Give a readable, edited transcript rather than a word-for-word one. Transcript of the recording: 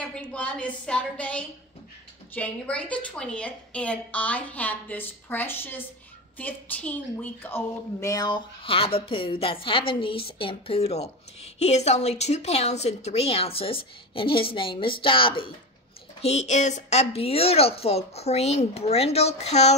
Everyone, it's Saturday, January the 20th, and I have this precious 15-week-old male Havapoo. That's Havanese and Poodle. He is only 2 pounds and 3 ounces, and his name is Dobby. He is a beautiful cream brindle color.